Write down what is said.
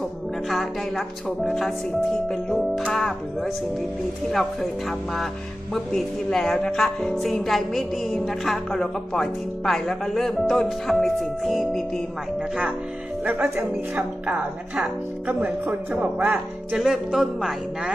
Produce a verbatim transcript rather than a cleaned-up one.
มนะคะได้รับชมนะคะสิ่งที่เป็นรูปภาพหรือว่าสิ่งดีๆ ที่เราเคยทำมาเมื่อปีที่แล้วนะคะ สิ่งใดไม่ดีนะคะ ก็เราก็ปล่อยทิ้งไปแล้วก็เริ่มต้นทำในสิ่งที่ดีๆใหม่นะคะ แล้วก็จะมีคำกล่าวนะคะ ก็เหมือนคนเขาบอกว่าจะเริ่มต้นใหม่นะ